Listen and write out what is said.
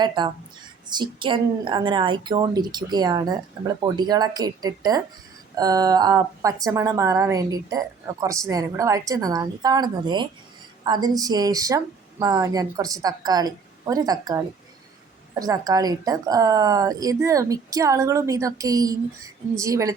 കേട്ടോ. ചിക്കൻ അങ്ങനെ ആയിക്കൊണ്ടിരിക്കുകയാണ്. നമ്മൾ പൊടികളൊക്കെ ഇട്ടിട്ട് ആ പച്ചമണം മാറാൻ വേണ്ടിയിട്ട് കുറച്ച് നേരം കൂടെ വഴറ്റുന്നതാണ് ഈ കാണുന്നത്. അതിന് ശേഷം ഞാൻ കുറച്ച് തക്കാളി, ഒരു തക്കാളി ഇട്ട്, ഇത് മിക്ക ആളുകളും ഇതൊക്കെ ഈ ഇഞ്ചി.